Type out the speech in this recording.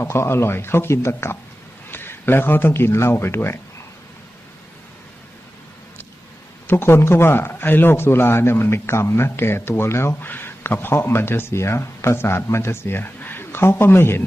เขาอร่อยเขากินตะกับ แล้วเขาต้องกินเหล้าไปด้วย ทุกคนก็ว่าไอ้โรคสุราเนี่ยมันเป็นกรรมนะแก่ตัวแล้วกระเพาะมันจะเสียประสาทมันจะเสียเขาก็ไม่เห็น